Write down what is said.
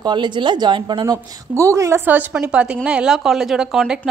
காலேஜில் ஜாயின் பண்ணணும். கூகுளில் சர்ச் பண்ணி பார்த்தீங்கன்னா எல்லா காலேஜோட காண்டாக்ட்.